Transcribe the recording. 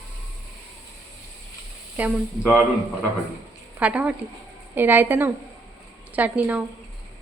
কেমন? দারুণ, ফাটাফাটি। ফাটাফাটি। এই রায়তা নাও, চাটনি নাও।